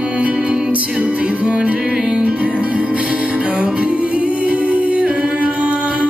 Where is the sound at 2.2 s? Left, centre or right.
Right.